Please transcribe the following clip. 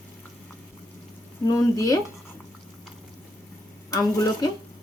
নুন দিয়ে আমগুলোকে।